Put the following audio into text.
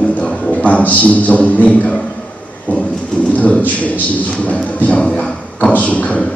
们的伙伴心中那个我们独特诠释出来的漂亮，告诉客人。